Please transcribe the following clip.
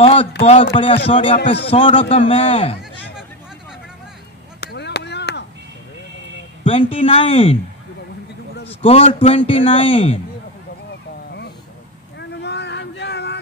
बहुत बहुत बढ़िया शॉट यहाँ पे, shot of the match. 29 score 29।